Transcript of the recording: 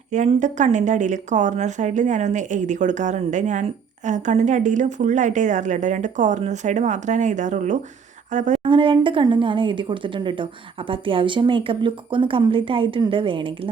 രണ്ട് കണ്ണിന്റെ അടിയിൽ കോർണർ സൈഡിൽ ഞാനൊന്ന് എഴുതി കൊടുക്കാറുണ്ട്. ഞാൻ കണ്ണിന്റെ അടിയിൽ ഫുള്ളായിട്ട് എഴുതാറില്ല കേട്ടോ, രണ്ട് കോർണർ സൈഡ് മാത്രമേ ഞാൻ എഴുതാറുള്ളൂ. അതേപോലെ അങ്ങനെ രണ്ട് കണ്ണും ഞാൻ എഴുതി കൊടുത്തിട്ടുണ്ട് കേട്ടോ. അപ്പോൾ അത്യാവശ്യം മേക്കപ്പ് ലുക്കൊക്കെ ഒന്ന് കംപ്ലീറ്റ് ആയിട്ടുണ്ട്. വേണമെങ്കിൽ.